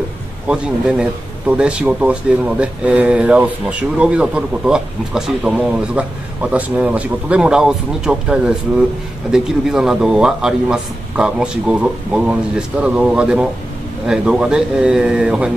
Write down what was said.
個人でネットで仕事をしているので、ラオスの就労ビザを取ることは難しいと思うのですが、私のような仕事でもラオスに長期滞在できるビザなどはありますか？もしご存知でしたら動画で、お返事。